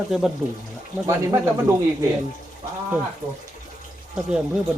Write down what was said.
แต่บ้านดุงนั่นล่ะ บัดนี้มาแต่บ้านดุงอีกติ แม่น ป้าดโต มาแต่อำเภอบ้าน